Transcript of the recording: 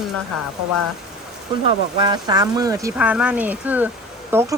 เนาะค่ะ เพราะว่าคุณพ่อบอกว่า3 มื้อที่ผ่านมานี่คือตกทุก